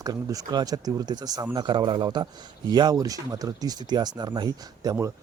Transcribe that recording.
शेतकऱ्यांना दुष्काळाच्या तीव्रतेचा सामना करावा लागला होता. यावर्षी मात्र ती स्थिती असणार नाही. त्यामुळं.